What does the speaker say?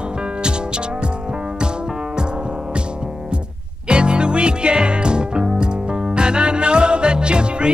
It's the weekend, and I know that you're free.